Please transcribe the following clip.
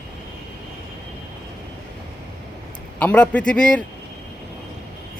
আমরা পৃথিবীর